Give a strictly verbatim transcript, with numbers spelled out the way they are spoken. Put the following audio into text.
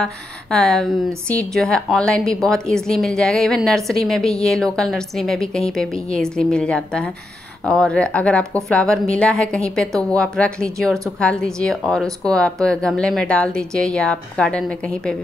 Seed जो है online भी बहुत ईज़िली मिल जाएगा। इवन नर्सरी में भी, ये लोकल नर्सरी में भी कहीं पे भी ये ईज़िली मिल जाता है। और अगर आपको फ्लावर मिला है कहीं पे तो वो आप रख लीजिए और सुखा दीजिए और उसको आप गमले में डाल दीजिए या आप गार्डन में कहीं पे भी।